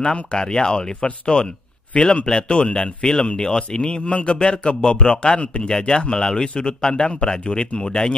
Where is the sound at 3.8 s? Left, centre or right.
Left.